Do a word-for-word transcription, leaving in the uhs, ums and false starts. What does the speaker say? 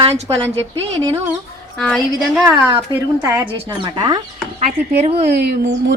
కాంచుకోవాలని చెప్పి నేను ఈ విధంగా పెరుగును తయారు చేసిన అనమాట. అయితే ఈ పెరుగు మూడు.